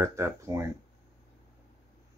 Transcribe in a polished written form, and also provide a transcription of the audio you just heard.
At that point.